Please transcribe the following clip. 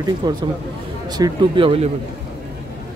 Waiting for some seat to be available.